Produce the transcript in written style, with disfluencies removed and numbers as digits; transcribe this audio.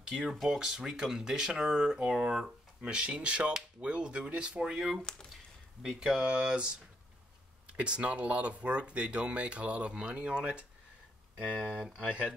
Gearbox reconditioner or machine shop will do this for you, because it's not a lot of work. They don't make a lot of money on it. And I had